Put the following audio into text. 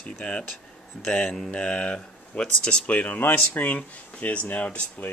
See that? Then what's displayed on my screen is now displayed.